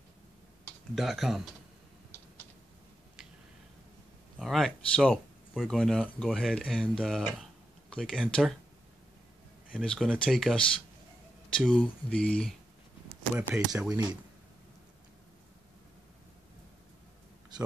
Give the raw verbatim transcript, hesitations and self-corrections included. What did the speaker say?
dot com. All right, so we're going to go ahead and uh, click enter, and it's going to take us to the web page that we need. So